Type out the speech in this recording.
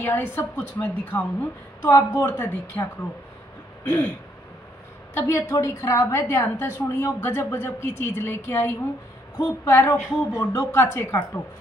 वाले सब कुछ मैं दिखाऊं हूँ, तो आप गौर से देखा करो। तबीयत थोड़ी खराब है, ध्यान से सुनियो। गजब गजब की चीज लेके आई हूँ। खूब पैरो, खूब ओढ़ो, काचे काटो।